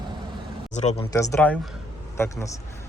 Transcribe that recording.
Зробимо тест-драйв. Так у нас.